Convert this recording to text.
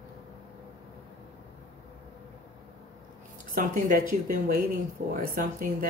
Something that you've been waiting for, something